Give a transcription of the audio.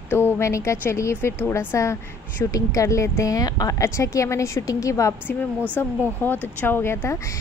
तो मैंने कहा चलिए फिर थोड़ा सा शूटिंग कर लेते हैं। और अच्छा किया मैंने शूटिंग की, वापसी में मौसम बहुत अच्छा हो गया था।